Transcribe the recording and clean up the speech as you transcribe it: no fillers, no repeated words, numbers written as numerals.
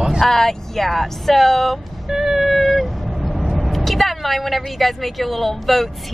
Yeah, so keep that in mind whenever you guys make your little votes.